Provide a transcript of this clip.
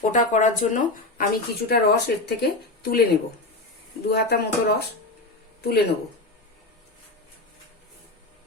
ওটা করার জন্য আমি কিছুটা রস এর থেকে তুলে নেব, দু হাতা মতো রস তুলে নেব।